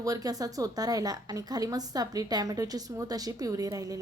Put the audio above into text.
वर असा चोथा राहिला आणि खाली मस्त आपली टॅमॅटोची स्मूथ अशी प्युरी राहिलेली.